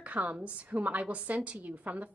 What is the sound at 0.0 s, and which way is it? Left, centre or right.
A woman's voice, right.